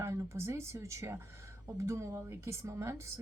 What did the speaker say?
Позицію чи обдумували якийсь момент в